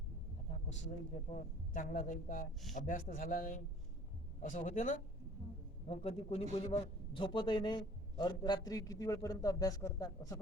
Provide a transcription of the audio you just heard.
आता कसं जाईल पेपर, चांगला जाईल का, अभ्यास तर झाला नाही, असं होते ना. मग कधी कोणी कोणी मग झोपतही नाही, रात्री किती वेळपर्यंत अभ्यास करतात असं.